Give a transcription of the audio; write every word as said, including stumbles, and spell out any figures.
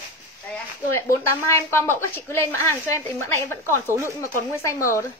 Đây á. Rồi bốn tám hai em qua mẫu, các chị cứ lên mã hàng cho em, tại mã này em vẫn còn số lượng nhưng mà còn nguyên size M thôi.